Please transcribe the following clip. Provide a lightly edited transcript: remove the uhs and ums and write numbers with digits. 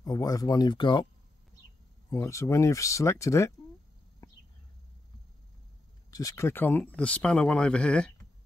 Or whatever one you've got. Right, so when you've selected it, just click on the spanner one over here.